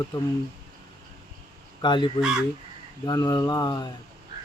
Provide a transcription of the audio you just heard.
మొత్తం కాలిపోయింది. దానివల్ల.